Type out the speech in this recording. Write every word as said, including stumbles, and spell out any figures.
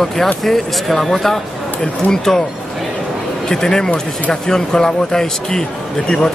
Lo que hace es que la bota, el punto que tenemos de fijación con la bota de esquí de pivot.